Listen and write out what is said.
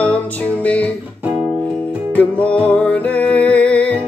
To me. Good morning.